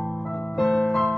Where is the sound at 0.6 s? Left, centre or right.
Centre.